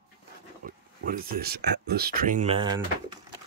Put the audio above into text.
What is this? Atlas Trainman.